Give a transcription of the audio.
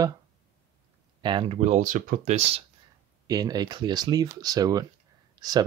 And we'll also put this in a clear sleeve, so 7.